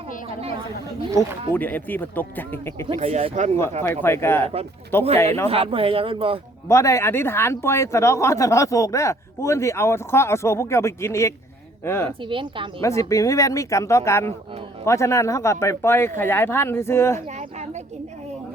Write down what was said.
โอ้โหเดี๋ยว FC มันตกใจ ขยายพันธุ์ ค่อยๆก็ตกใจเนาะครับ ไม่ให้ยังกันบ่ บ่ได้อธิษฐานปล่อยสะเดาะเคราะห์สะเดาะโศกเด้อผู้อื่นที่เอาเคราะห์เอาโศกพวกเจ้าไปกินอีก เออ สิเว้นกรรมอีก มันสิปีมีเวรมีกรรมต่อกัน เพราะฉะนั้นเขาก็ไปปล่อยขยายพันธุ์ซื่อ ขยายพันธุ์ไม่กินเอง